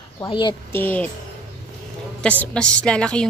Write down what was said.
Quiet it. Tas mas lalaki yung